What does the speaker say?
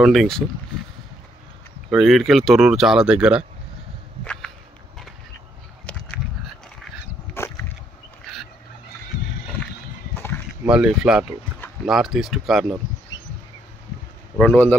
Surroundings ఇక్కడ ఈడికెళ్ళి తొర్రూరు చాలా దగ్గర. మళ్ళీ flat north east corner 200.